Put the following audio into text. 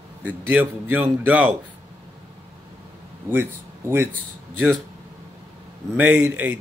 The death of Young Dolph, which just made a